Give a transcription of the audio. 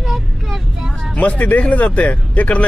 मस्ती देखने जाते हैं या करने?